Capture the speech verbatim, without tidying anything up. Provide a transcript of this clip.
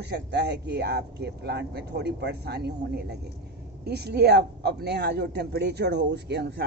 सकता है कि आपके प्लांट में थोड़ी परेशानी होने लगे। इसलिए आप अपने यहाँ जो टेम्परेचर हो उसके अनुसार।